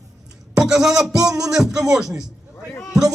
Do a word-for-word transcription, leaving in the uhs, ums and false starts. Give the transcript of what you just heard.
Показала повну неспроможність.